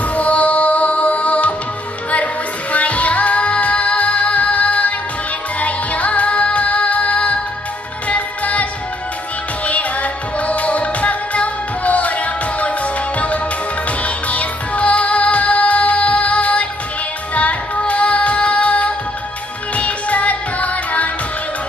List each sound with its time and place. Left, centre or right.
0.1 s music: left
2.7 s music: left
10.4 s music: left